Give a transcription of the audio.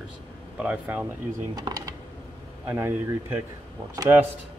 But I found that using a 90-degree pick works best.